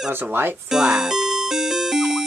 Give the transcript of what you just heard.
Was a white flag.